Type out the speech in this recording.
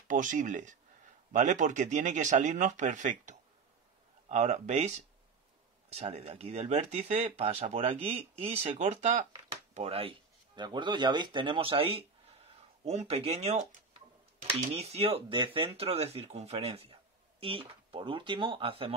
Posibles, ¿vale? Porque tiene que salirnos perfecto. Ahora, ¿veis? Sale de aquí del vértice, pasa por aquí y se corta por ahí, ¿de acuerdo? Ya veis, tenemos ahí un pequeño inicio de centro de circunferencia. Y, por último, hacemos